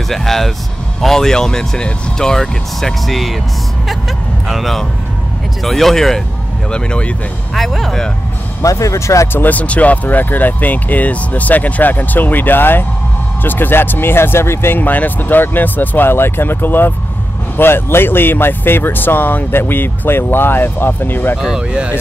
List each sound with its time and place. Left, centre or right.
0.1 s speech: centre
4.5 s speech: centre
6.7 s speech: centre
7.5 s speech: centre
8.6 s speech: left
9.3 s speech: left
21.4 s speech: centre